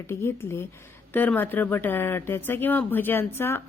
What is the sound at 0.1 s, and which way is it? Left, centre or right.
Speech, left.